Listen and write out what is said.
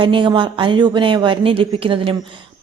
കന്യകമാർ അനുരൂപനായ വരനെ ലഭിക്കുന്നതിനും.